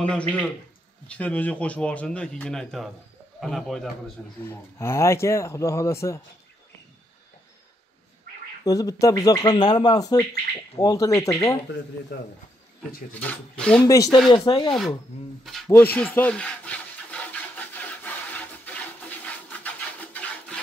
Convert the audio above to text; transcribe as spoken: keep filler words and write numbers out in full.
Odam shuni ikkita bo'zak qo'shib olsinda, keyin aytadi. Qanaqa foyda qilishini shu molni. Ha aka, xudo xolasa. O'zi bitta buzoqqa normasi olti litrda. olti litr yetadi. Kechgacha bir sutka. o'n beshta bersa aka bu. Bo'sh yursa.